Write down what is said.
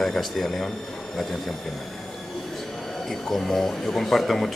De Castilla y León la atención primaria. Y como yo comparto mucho